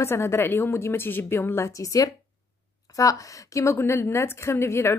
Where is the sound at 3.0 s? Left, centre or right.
Left.